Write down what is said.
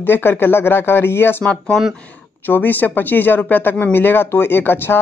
देख करके लग रहा है कि अगर ये स्मार्टफोन 24 से 25 हज़ार रुपया तक में मिलेगा तो एक अच्छा।